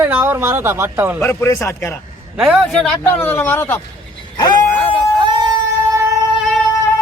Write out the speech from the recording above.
नावावर मारा ताप 58. बरं, पुरे 60 करा. नाही हो शेठ, 58,000 मारा ताप.